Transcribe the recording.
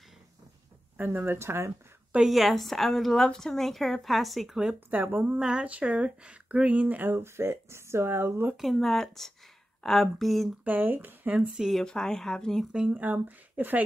another time. But yes, I would love to make her a Passy clip that will match her green outfit. So I'll look in that bead bag and see if I have anything. If I